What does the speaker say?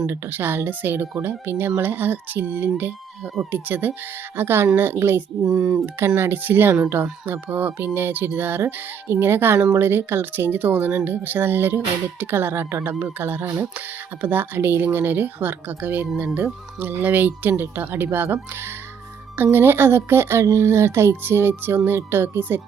കേട്ടോ ഷാളിന്റെ സൈഡിൽ കൂടെ. പിന്നെ നമ്മളെ ആ ചില്ലിന്റെ ഒട്ടിച്ചത് ആ കാണുന്ന ഗ്ലേസ് കണ്ണാടി ചില്ലാണ് കേട്ടോ. അപ്പോൾ പിന്നെ ചുരിദാർ ഇങ്ങനെ കാണുമ്പോഴൊരു കളർ ചേഞ്ച് തോന്നുന്നുണ്ട്, പക്ഷെ നല്ലൊരു വയലറ്റ് കളറാട്ടോ, ഡബിൾ കളറാണ്. അപ്പോൾ ഇതാ അടിയിൽ ഇങ്ങനെ ഒരു വർക്കൊക്കെ വരുന്നുണ്ട്. നല്ല വെയിറ്റ് ഉണ്ട് കേട്ടോ അടിഭാഗം. അങ്ങനെ അതൊക്കെ തയ്ച്ച് വെച്ച് ഒന്ന് ഇട്ട് നോക്കി സെറ്റ്.